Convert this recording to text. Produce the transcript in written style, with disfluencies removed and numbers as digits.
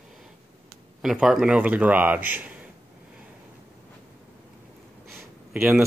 An apartment over the garage. Again, this